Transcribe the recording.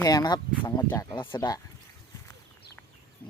พงนะครับ สั่งมาจากลาซาด้า